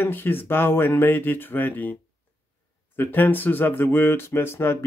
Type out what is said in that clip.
His bow and made it ready. The tenses of the words must not be.